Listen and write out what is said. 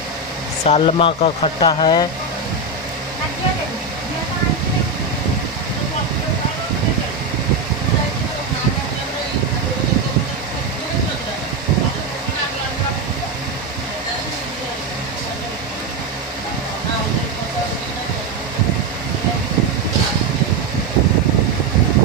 सालमा का खट्टा है।